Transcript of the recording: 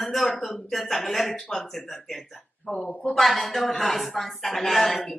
आनंद वाटतो, तुमच्या चांगला रिस्पॉन्स येतात त्याचा. हो, खूप आनंद होतो रिस्पॉन्स चांगला आला की.